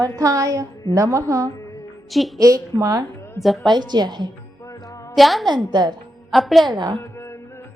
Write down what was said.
समर्थाय नमः ची एक माळ जपायची आहे. त्यानंतर आपल्याला.